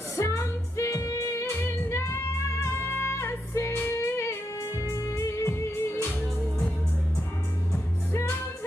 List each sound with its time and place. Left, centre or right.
0.1 s music: left